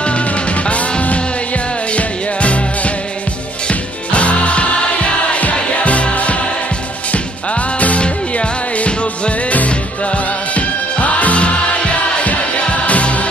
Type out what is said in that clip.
Ai, ai, ai, ai. Ai, ai, ai, ai. Ai, ai, Rosetta. Ai, ai, ai, ai.